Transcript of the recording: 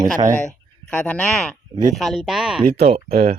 ไม่ใช่ คันอะไรคาทาน่าคาริต้า ลิโตเออ